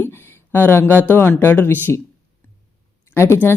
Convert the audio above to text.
రంగాతో అంటాడు రిషి. నటించిన.